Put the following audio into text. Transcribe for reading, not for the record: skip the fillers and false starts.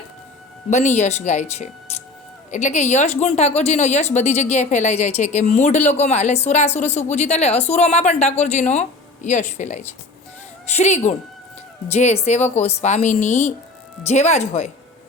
બની યશ ગાય છે. એટલે કે યશ ગુણ, ઠાકોરજીનો યશ બધી જગ્યાએ ફેલાઈ જાય છે કે મૂઢ લોકોમાં, એટલે સુરાસુર સુપૂજિત, એટલે અસુરોમાં પણ ઠાકોરજીનો યશ ફેલાય છે. શ્રી ગુણ, જે સેવકો સ્વામીની જેવા જ હોય.